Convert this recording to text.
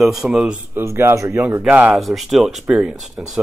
Though some of those guys are younger guys, they're still experienced. And so.